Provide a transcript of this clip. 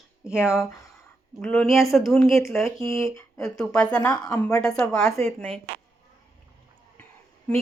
ह्या लोणी असं धुवून घेतलं की तुपाचा ना आंबट असा वास येत नाही. मी.